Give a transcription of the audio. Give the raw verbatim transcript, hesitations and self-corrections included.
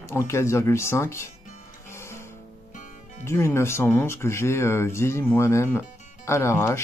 En quatre virgule cinq du mille neuf cent onze que j'ai euh, vieilli moi-même à l'arrache.